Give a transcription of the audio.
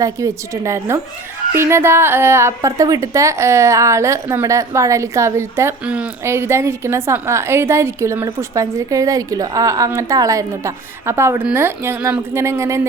ഇതാക്കി വെച്ചിട്ടുണ്ടായിരുന്നു. പിന്നെ അതാ അപ്പുറത്തെ വീട്ടിലത്തെ ആൾ നമ്മുടെ വാഴാലിക്കാവിലത്തെ എഴുതാനിരിക്കുന്ന എഴുതാനിരിക്കുമല്ലോ, നമ്മൾ പുഷ്പാഞ്ജലിക്ക് എഴുതാനിരിക്കുമല്ലോ, അങ്ങനത്തെ ആളായിരുന്നു കേട്ടോ. അപ്പോൾ അവിടുന്ന് നമുക്കിങ്ങനെ ഇങ്ങനെ.